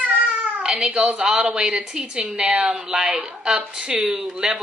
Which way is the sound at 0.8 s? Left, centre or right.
Right.